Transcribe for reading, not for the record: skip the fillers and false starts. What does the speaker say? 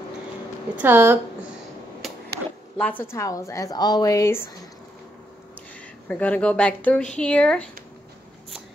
Your tub, lots of towels as always. We're going to go back through here.